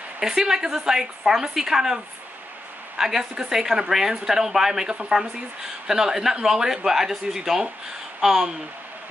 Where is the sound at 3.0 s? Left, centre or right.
Centre.